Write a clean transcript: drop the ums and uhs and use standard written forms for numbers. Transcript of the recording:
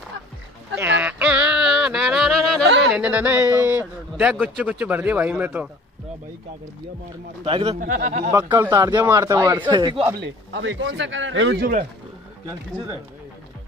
देख गुच्चे गुच्चे भर दिए भाई मैं तो। भाई क्या कर दिया, मार मार बक्कल उतार दिया मारते मारते। अब ले, अब कौन सा कलर है? क्या पीछे से?